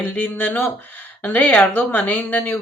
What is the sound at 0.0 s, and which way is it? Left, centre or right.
Speech, left.